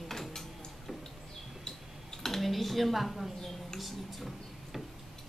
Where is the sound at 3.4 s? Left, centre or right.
Centre.